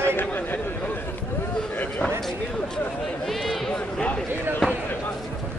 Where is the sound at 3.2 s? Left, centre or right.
Centre.